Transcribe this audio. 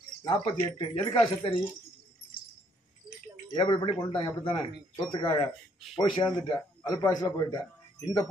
48. எதுக்காக செத்த நீ? ஏபிள் பண்ணி கொண்டுட்டாங்க, அப்படித்தானே? சொத்துக்காக போய் சேர்ந்துட்டேன், அல்பாயுசில் போயிட்டேன். இந்த.